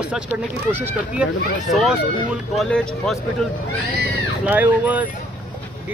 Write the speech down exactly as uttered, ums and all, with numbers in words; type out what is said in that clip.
सच करने की कोशिश करती है। सौ school, college, hospital, flyover.